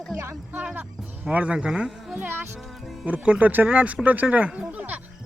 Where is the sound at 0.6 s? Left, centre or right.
Right.